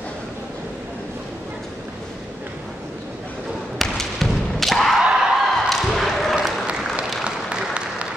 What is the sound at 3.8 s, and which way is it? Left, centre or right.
Thump, centre.